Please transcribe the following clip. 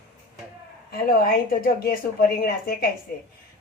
હાલો, અહીં તો જો ગેસ ઉપર રીંગણા શેકાય છે.